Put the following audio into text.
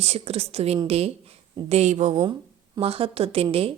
യേശുക്രിസ്തുവിന്റെ ദൈവവും മഹത്വത്തിന്റെ.